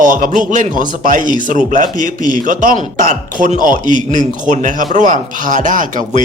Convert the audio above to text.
ต่อกับลูกเล่นของสไปอีกสรุปแล้ว PXP ก็ต้องตัดคนออกอีก 1 คนนะครับ ระหว่างพาด้ากับเว